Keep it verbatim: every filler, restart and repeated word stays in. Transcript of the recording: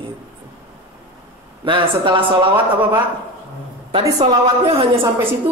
Nah, setelah sholawat apa, Pak? Tadi sholawatnya hanya sampai situ.